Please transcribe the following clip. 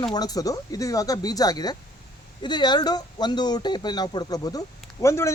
ಒಣಗಿಸೋದು. ಇದು ಇವಾಗ ಬೀಜ ಆಗಿದೆ. ಇದು ಎರಡು ಒಂದು ಟೈಪಲ್ಲಿ ನಾವು ಪಡ್ಕೊಳ್ಬೋದು. ಒಂದು ವೇಳೆ.